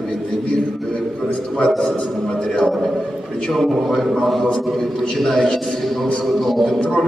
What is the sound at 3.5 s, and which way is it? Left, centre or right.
A man's voice, centre.